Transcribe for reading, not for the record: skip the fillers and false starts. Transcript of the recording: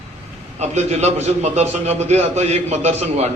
आपल्या जिल्हा परिषद मतदारसंघामध्ये आता एक मतदारसंघ वाढला.